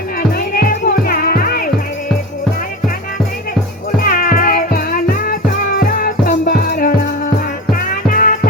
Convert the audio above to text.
નહીં રે ભૂલાય, નહીં રે ભૂલાય, કાના નહીં રે ભૂલાય. કાના તારા સંભારણા. કાના.